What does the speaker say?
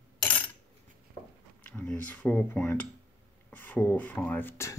And is 4.452.